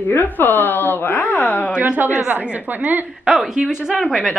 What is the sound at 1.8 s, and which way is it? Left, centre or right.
A woman's voice, right.